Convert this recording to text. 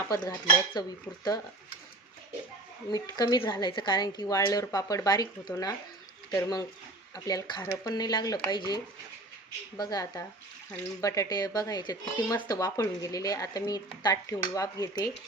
मापात घातलं चवीपुरतं. मीठ कमीच घालायचं, कारण की वाळल्यावर पापड बारीक होतो ना, तर मग आपल्याला खारं पण नाही लागलं पाहिजे. बघा आता, आणि बटाटे बघा याच्यात किती मस्त वाफळून गेलेले. आता मी ताट ठेवून वाफ घेते.